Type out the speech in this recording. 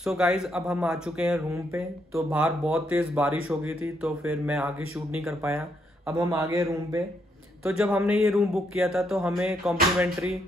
So guys अब हम आ चुके हैं रूम पे। तो बाहर बहुत तेज़ बारिश हो गई थी तो फिर मैं आगे शूट नहीं कर पाया। अब हम आ गए रूम पे। तो जब हमने ये रूम बुक किया था तो हमें कॉम्प्लीमेंट्री।